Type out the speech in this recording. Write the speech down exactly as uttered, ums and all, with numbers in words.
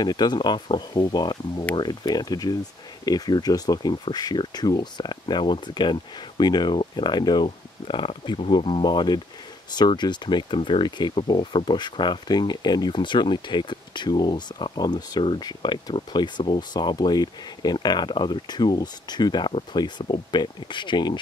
And it doesn't offer a whole lot more advantages if you're just looking for sheer tool set. Now, once again, we know, and I know, uh, people who have modded Surges to make them very capable for bushcrafting, and you can certainly take tools uh, on the Surge, like the replaceable saw blade, and add other tools to that replaceable bit, exchange.